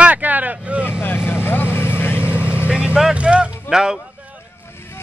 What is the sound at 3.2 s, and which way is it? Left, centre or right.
Music, right.